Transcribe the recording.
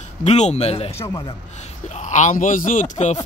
Glumele. Așa cum aleam. Am văzut că.